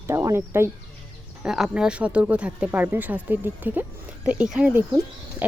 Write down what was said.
অনেকটাই আপনারা সতর্ক থাকতে পারবেন স্বাস্থ্যের দিক থেকে। তো এখানে দেখুন।